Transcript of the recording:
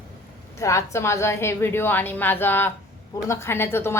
तर आजचं माझा हे व्हिडिओ आणि माझा पूर्ण खाण्याचा तुम्हाला.